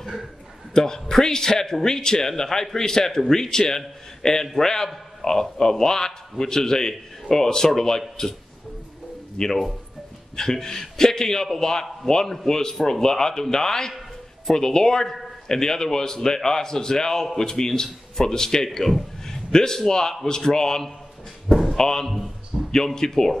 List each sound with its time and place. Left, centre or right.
0.7 s a man's voice: left
9.4 s a man's voice: left